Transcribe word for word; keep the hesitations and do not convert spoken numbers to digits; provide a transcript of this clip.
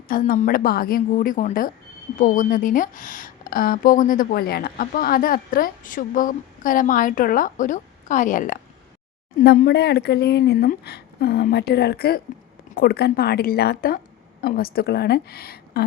അത് നമ്മുടെ ഭാഗ്യം കൂടി കൊണ്ട് പോകുന്നതിന് പോകുന്നത് പോലെയാണ്. അപ്പോൾ അത് അത്ര ശുഭകരമായിട്ടുള്ള ഒരു കാര്യമല്ല. നമ്മുടെ അടുക്കളയിൽ നിന്നും മറ്റൊരാൾക്ക് കൊടുക്കാൻ പാടില്ലാത്ത വസ്തുക്കളാണ്.